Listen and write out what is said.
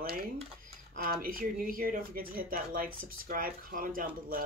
If you're new here, don't forget to hit that like, subscribe, comment down below.